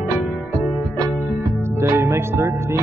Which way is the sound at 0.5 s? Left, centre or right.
Right.